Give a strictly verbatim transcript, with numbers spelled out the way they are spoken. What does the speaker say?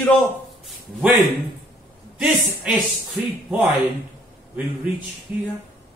When this S three point will reach here.